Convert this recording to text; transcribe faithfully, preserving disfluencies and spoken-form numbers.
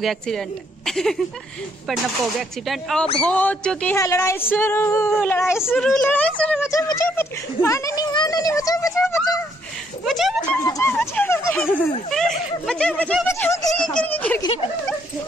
गया एक्सीडेंट, प्रणब को हो गया एक्सीडेंट। अब हो चुकी है लड़ाई शुरू, लड़ाई शुरू, लड़ाई शुरू। बचा बचा बचा, मारना नहीं मारना नहीं, बचा बचा बचा बचा बचा बचा बचा बचा बचा बचा, गिर गिर गिर गिर।